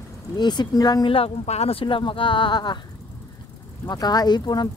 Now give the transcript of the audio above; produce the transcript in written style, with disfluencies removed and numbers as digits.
Iniisip nilang nila kung paano sila makaipon ng